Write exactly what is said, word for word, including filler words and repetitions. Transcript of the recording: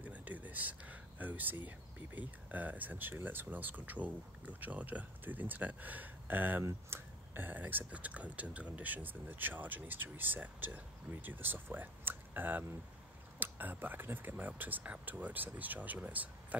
We're going to do this O C P P, uh, essentially let someone else control your charger through the internet, um, uh, and accept the terms and conditions. Then the charger needs to reset to redo the software. Um, uh, but I could never get my Octopus app to work to set these charge limits.